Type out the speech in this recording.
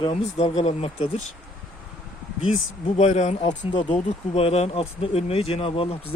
Bayrağımız dalgalanmaktadır. Biz bu bayrağın altında doğduk, bu bayrağın altında ölmeyi Cenab-ı Allah bize